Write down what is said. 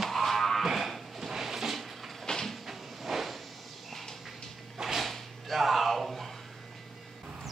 Ow.